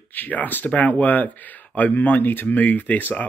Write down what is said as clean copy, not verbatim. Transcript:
Just about work. I might need to move this up.